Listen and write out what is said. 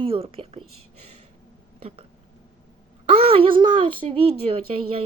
Нью-Йорк якийсь. Так. А, я знаю це відео. Я